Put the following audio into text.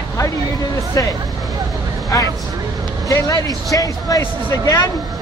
Heidi, you do the same. All right. Okay, ladies, change places again.